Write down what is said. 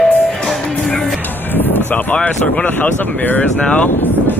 What's up? Alright, so we're going to the House of Mirrors now.